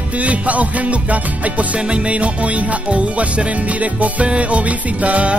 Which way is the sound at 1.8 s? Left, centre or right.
Right.